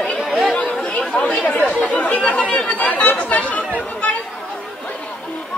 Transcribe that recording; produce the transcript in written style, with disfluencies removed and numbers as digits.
একটু সুযোগ দিতে হবে আমাদের কাজটা সম্পূর্ণ করার।